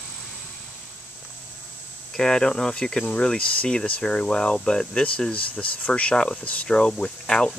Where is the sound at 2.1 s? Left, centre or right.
Centre.